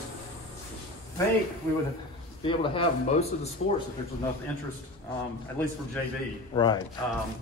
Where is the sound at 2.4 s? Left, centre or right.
Centre.